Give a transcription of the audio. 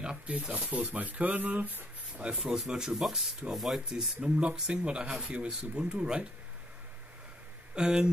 Updates. I froze my kernel. I froze VirtualBox to avoid this numlock thing what I have here with Ubuntu, right? And